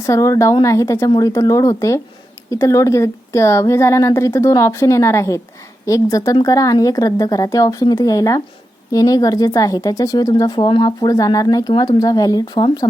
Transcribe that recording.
Server down आहे, त्याच्यामुळे इथं लोड होते. इथं लोड हे झाल्यानंतर इथं दोन ऑप्शन येणार आहेत, एक जतन करा आणि एक रद्द करा. ते ऑप्शन इथं येणे गरजेचं आहे. त्याच्याशिवाय तुमचा फॉर्म हा पुढे जाणार नाही किंवा तुमचा व्हॅलिड फॉर्म.